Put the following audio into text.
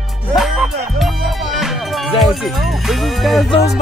Zé, esses caras são os